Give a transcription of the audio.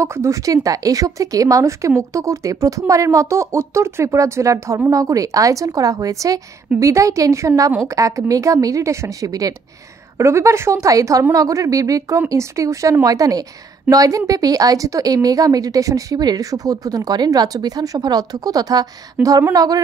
দুশ্চিন্তা এইসব থেকে মানুষকে মুক্ত করতে প্রথমবারের মতো উত্তর ত্রিপুরা জেলার ধর্মনগরে আয়োজন করা হয়েছে বিদায় টেনশন নামক এক মেগা মেডিটেশন শিবিরের। রবিবার সন্ধ্যায় ধর্মনগরের বীরবিক্রম ইনস্টিটিউশন ময়দানে 9 দিন ব্যাপী আয়োজিত এই মেগা মেডিটেশন শিবিরের শুভ উদ্বোধন করেন রাজ্য বিধানসভার অধ্যক্ষ তথা ধর্মনগরের।